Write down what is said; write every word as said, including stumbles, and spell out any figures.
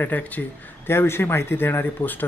अटॅकची, त्याविषयी माहिती देणारी पोस्टर.